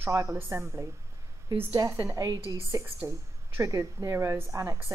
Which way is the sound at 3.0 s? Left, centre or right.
Right.